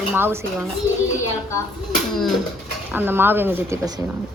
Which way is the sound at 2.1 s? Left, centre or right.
Centre.